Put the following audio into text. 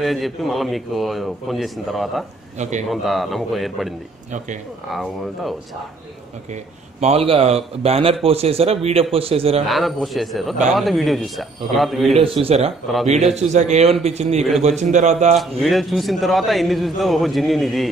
అని చెప్పి మళ్ళీ మీకు ఫోన్ చేసిన తర్వాత కొంత నమ్మకం ఏర్పడింది. ఓకే. వచ్చా. ఓకే, మామూలుగా బ్యానర్ పోస్ట్ చేశారా, వీడియో పోస్ట్ చేశారా? బ్యానర్ పోస్ట్ చేశారు, తర్వాత వీడియో చూసా. తర్వాత వీడియోస్ చూసారా? వీడియోస్ చూసాక ఏమనిపించింది ఇక్కడికి వచ్చిన తర్వాత? వీడియో చూసిన తర్వాత ఎన్ని చూసినా ఓహో జెన్యున్ ఇది.